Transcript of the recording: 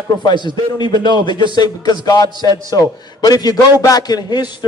Sacrifices. They don't even know. They just say because God said so. But if you go back in history,